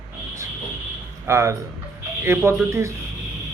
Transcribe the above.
আর এই পদ্ধতির।